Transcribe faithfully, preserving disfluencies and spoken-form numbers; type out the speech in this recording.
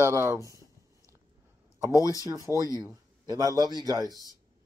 That um, I'm always here for you, and I love you guys.